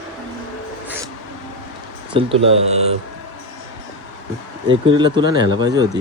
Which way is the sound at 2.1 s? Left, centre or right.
Centre.